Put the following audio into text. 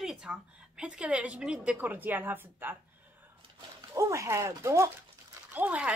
شريتها حيت كيعجبني الديكور ديالها في الدار. وهادو.